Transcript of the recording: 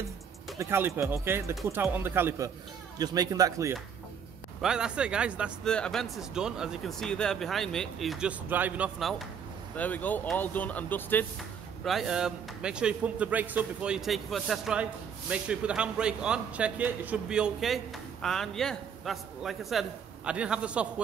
The caliper, okay? The cutout on the caliper. Just making that clear. Right, that's it guys. That's the Avensis done. As you can see there behind me, he's just driving off now. There we go, all done and dusted. Right, make sure you pump the brakes up before you take it for a test drive. Make sure you put the handbrake on, check it, it should be okay. And yeah, that's, like I said, I didn't have the software.